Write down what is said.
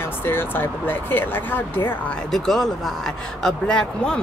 Stereotype a black cat. Like, how dare I, the gall of I, a black woman.